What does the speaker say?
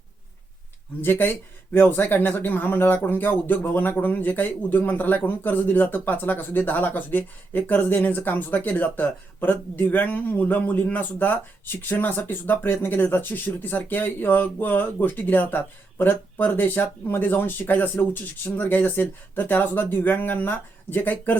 जे काही व्यवसाय काढण्यासाठी महामंडळाकडून किंवा उद्योग भवनाकडून, जे काही उद्योग मंत्रालयाकडून कर्ज दिलं जातं, 5 लाख असू दे, 10 लाख असू दे, एक कर्ज देण्याचं कामसुद्धा केलं जातं. परत दिव्यांग मुलं मुलींना सुद्धा शिक्षणासाठी सुद्धा प्रयत्न केले जातात, शिष्यवृत्तीसारख्या गोष्टी दिल्या जातात. परत परदेशात मध्ये जाऊन शिकायचं असेल, उच्च शिक्षण जर घ्यायचं असेल, तर त्याला सुद्धा दिव्यांगांना जे काही कर्ज.